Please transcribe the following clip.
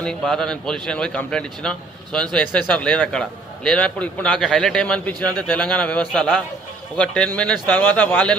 బాధ. నేను police station పోయి కంప్లైంట్ ఇచ్చిన. So and so SI sir లేరు అక్కడ. లేనప్పుడు ఇప్పుడు నాకు హైలైట్ ఏమనిపించింది అంటే, తెలంగాణ వ్యవస్థలో ఒక 10 మినిట్స్ తర్వాత వాళ్ళే.